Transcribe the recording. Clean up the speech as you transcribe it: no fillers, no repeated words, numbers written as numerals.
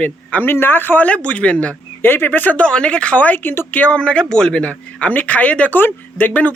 আপনি না খাওয়ালে বুঝবেন না। এই পেঁপে সেদ্ধ অনেকে খাওয়ায়, কিন্তু কেউ আপনাকে বলবে না। আপনি খাইয়ে দেখুন, দেখবেন।